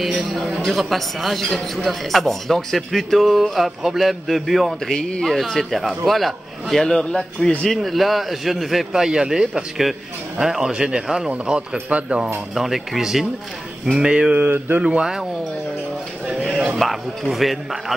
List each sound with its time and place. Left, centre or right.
0.0 s speech: centre
4.8 s speech: centre
10.4 s a man's voice: centre
10.7 s a man's voice: centre
11.5 s speech: right
12.5 s speech: centre
13.9 s a man's voice: centre
16.5 s music: centre
16.8 s speech: centre